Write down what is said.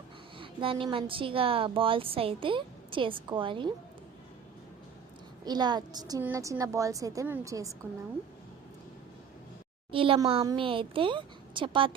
దాన్ని మంచిగా బాల్స్ అయితే చేసుకోవాలి. ఇలా చిన్న చిన్న బాల్స్ అయితే మేము చేసుకున్నాము. ఇలా మా మమ్మీ అయితే చపాతీ.